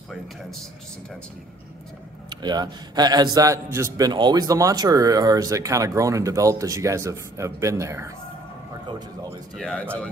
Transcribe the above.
Play intense, just intensity. So. Yeah. Has that just been always the mantra, or has it kind of grown and developed as you guys have been there? Our coaches always. Yeah, it's always.